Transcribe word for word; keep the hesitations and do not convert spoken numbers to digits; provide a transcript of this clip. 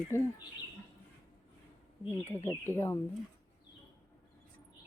అంటే ఇది ఇంకా గట్టిగా ఉంది.